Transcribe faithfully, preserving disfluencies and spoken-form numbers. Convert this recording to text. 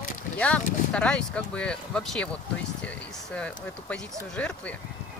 Я стараюсь как бы вообще вот, то есть из эту позицию жертвы.